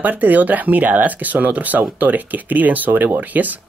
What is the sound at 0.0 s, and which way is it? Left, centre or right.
Speech, right.